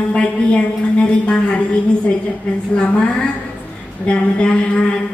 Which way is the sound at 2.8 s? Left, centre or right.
Left.